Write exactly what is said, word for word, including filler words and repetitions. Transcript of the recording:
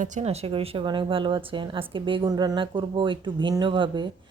আছেন? আশা করি সবাই অনেক ভালো আছেন। আজকে বেগুন রান্না করব একটু ভিন্নভাবে।